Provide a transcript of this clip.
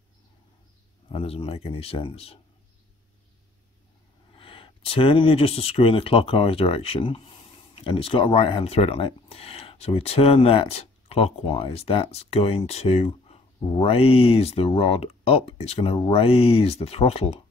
That doesn't make any sense. Turning the adjuster screw in the clockwise direction, and it's got a right hand thread on it, so we turn that clockwise, that's going to raise the rod up, it's going to raise the throttle.